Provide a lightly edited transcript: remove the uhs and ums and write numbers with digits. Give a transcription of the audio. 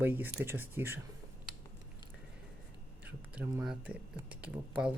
Їсти частіше. Щоб тримати такі палички.